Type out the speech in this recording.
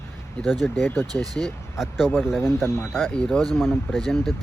ఈరోజు డేట్ వచ్చేసి October 11th అనమాట. ఈరోజు మనం ప్రజెంట్